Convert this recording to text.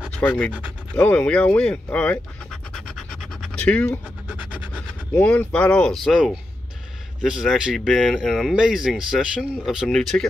It's probably gonna be, oh, and we got a win. All right. 2, 1, $5. So this has actually been an amazing session of some new tickets.